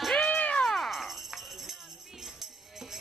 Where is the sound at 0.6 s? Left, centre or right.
Centre.